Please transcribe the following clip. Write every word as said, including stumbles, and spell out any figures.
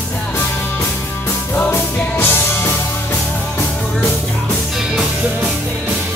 Time. Oh yeah, work ourselves up.